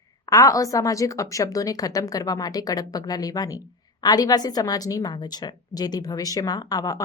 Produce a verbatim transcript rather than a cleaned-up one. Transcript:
આ અસામાજિક અપશબ્દોને ખતમ કરવા માટે કડક પગલાં લેવાની આદિવાસી સમાજની માંગ છે, જેથી ભવિષ્યમાં આવા.